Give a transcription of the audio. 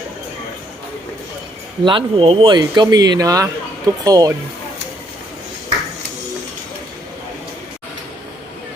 ร้านหัวเว่ยก็มีนะ ทุกคน